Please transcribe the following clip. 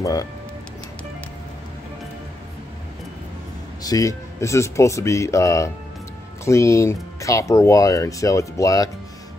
See, this is supposed to be clean copper wire, and see how it's black?